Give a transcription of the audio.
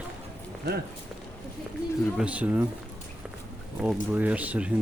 Türbesinin olduğu yer Sirhind.